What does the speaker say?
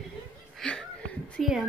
So yeah,